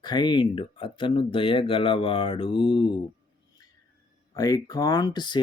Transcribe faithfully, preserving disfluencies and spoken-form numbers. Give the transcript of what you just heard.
Kind. అతను దయగలవాడు. I can't say.